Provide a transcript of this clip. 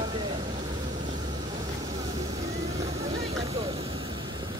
早いな、今日。